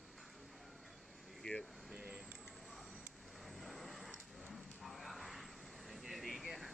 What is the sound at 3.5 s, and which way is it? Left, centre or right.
Vehicle, centre.